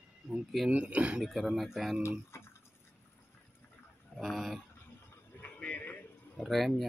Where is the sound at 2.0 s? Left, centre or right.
Left.